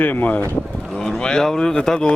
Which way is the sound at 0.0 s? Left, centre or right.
Left.